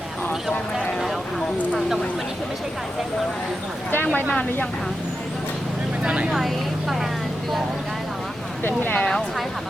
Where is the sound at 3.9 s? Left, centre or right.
Left.